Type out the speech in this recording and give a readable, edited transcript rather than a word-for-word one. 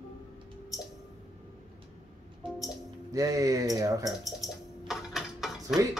Yeah, okay. Sweet.